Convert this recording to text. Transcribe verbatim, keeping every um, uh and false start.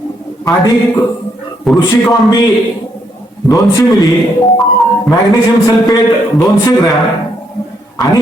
अधिक ऋषी कॉम्बी दोनशे milli, magnesium sulphate दोनशे ग्रॅम आणि.